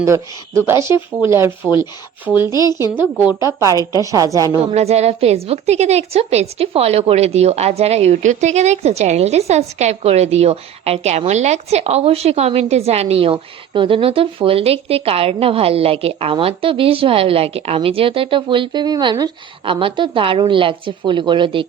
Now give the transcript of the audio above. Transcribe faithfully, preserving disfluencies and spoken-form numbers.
দুপাশে ফুল আর ফুল, ফুল দিয়ে কিন্তু গোটা পার্কটা সাজানো। তোমরা যারা ফেসবুক থেকে দেখছো পেজটি ফলো করে দিও, আর যারা ইউটিউব থেকে দেখছো চ্যানেলটি সাবস্ক্রাইব করে দিও। আর কেমন লাগছে অবশ্যই কমেন্টে জানিও। নতুন নতুন ফুল দেখতে কার না ভাল লাগে? আমার তো বেশ ভালো লাগে। আমি যেহেতু একটা ফুলপ্রেমী মানুষ, আমার তো দারুণ লাগছে ফুলগুলো দেখতে।